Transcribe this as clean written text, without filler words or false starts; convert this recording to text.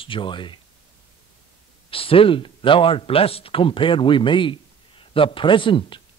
Joy. Still thou art blessed compared wi' me. The present.